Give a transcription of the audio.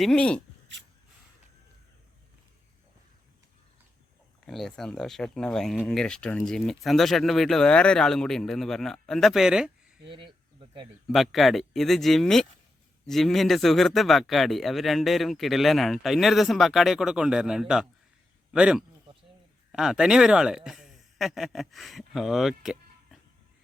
Jimmy അല്ലേ, സന്തോഷേട്ടനെ ഭയങ്കര ഇഷ്ടമാണ് ജിമ്മി. സന്തോഷേട്ടന്റെ വീട്ടിൽ വേറെ ഒരാളും കൂടി ഉണ്ട് എന്ന് പറഞ്ഞു. എന്താ പേര്? ബക്കാടി. ഇത് ജിമ്മി, ജിമ്മിന്റെ സുഹൃത്ത് ബക്കാടി. അവർ രണ്ടുപേരും കിടിലനാണ് കേട്ടോ. ഇന്നൊരു ദിവസം ബക്കാടിയെ കൂടെ കൊണ്ടുവരണം കേട്ടോ. വരും. ആ, തനിയെ വരും ആള്. ഓക്കെ.